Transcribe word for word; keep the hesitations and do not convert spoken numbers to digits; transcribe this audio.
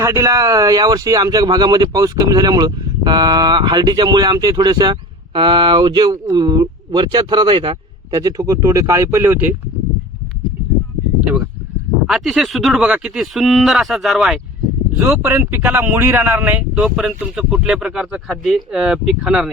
हळदीला अं, यावर्षी आमच्या भागामध्ये पाऊस कमी झाल्यामुळं अं, हळदीच्या मुळे आमच्या थोड्याशा अं, जे उ- वरच्या थरात आहेत हा, त्याचे ठोकर थोडे काळे पडले होते. हे बघा, अतिशय सुदृढ, बघा किती सुंदर असा जारवा आहे. जोपर्यंत पिकाला मुळी राहणार नाही, तोपर्यंत तुमचं कुठल्याही प्रकारचं खाद्य अं, पीक खाणार नाही.